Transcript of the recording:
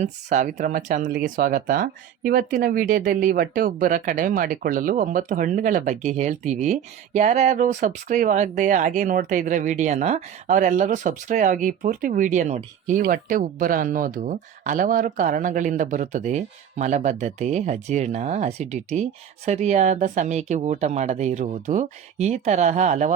ಸಾವಿತ್ರಮ್ಮ ಚಾನಲ್ಗೆ ಸ್ವಾಗತ. ಇವತ್ತಿನ ವಿಡಿಯೋದಲ್ಲಿ ಹೊಟ್ಟೆ ಉಬ್ಬರ ಕಡಿಮೆ ಮಾಡಿಕೊಳ್ಳಲು 9 ಹಣ್ಣುಗಳ ಬಗ್ಗೆ ಹೇಳ್ತೀವಿ. ಯಾರ್ಯಾರು ಸಬ್ಸ್ಕ್ರೈಬ್ ಆಗದೆ ಹಾಗೆ ನೋಡ್ತಾ ಇದ್ರೆ ವಿಡಿಯೋನ, ಅವರೆಲ್ಲರೂ ಸಬ್ಸ್ಕ್ರೈಬ್ ಆಗಿ ಪೂರ್ತಿ ವಿಡಿಯೋ ನೋಡಿ. ಈ ಹೊಟ್ಟೆ ಉಬ್ಬರ ಅನ್ನೋದು ಹಲವಾರು ಕಾರಣಗಳಿಂದ ಬರುತ್ತದೆ. ಮಲಬದ್ಧತೆ, ಅಜೀರ್ಣ, ಅಸಿಡಿಟಿ, ಸರಿಯಾದ ಸಮಯಕ್ಕೆ ಊಟ ಮಾಡದೇ ಇರುವುದು, ಈ ತರಹ ಹಲವಾರು.